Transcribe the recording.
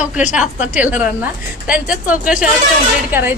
चौकशा असतात टेलरांना, त्यांच्याच चौकशा आज कंप्लीट करायच्या.